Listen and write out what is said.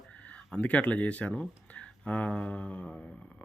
అందుకే అట్లా చేశాను.